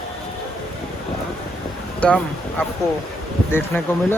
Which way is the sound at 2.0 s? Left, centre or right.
Centre.